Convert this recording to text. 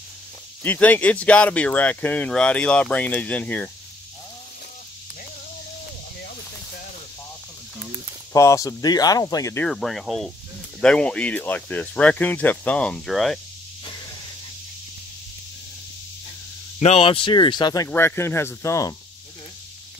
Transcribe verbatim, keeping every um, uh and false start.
Do you think it's gotta be a raccoon, right, Eli, bringing these in here? Uh, man, I don't know. I mean, I would think that or a possum or deer. Possum, deer. I don't think a deer would bring a whole, they won't eat it like this. Raccoons have thumbs, right? No, I'm serious. I think a raccoon has a thumb. They do.